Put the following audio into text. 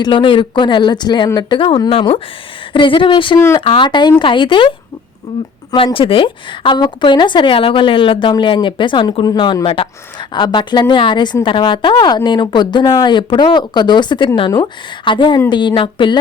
సీట్లోనే ఇరుక్కొని వెళ్ళొచ్చులే అన్నట్టుగా ఉన్నాము. రిజర్వేషన్ ఆ టైంకి అయితే మంచిదే, అవ్వకపోయినా సరే ఎలాగోలా వెళ్ళొద్దాంలే అని చెప్పేసి అనుకుంటున్నాం అనమాట. ఆ బట్టలన్నీ ఆరేసిన తర్వాత నేను పొద్దున ఎప్పుడో ఒక దోశ తిన్నాను. అదే అండి, నాకు పిల్లలు.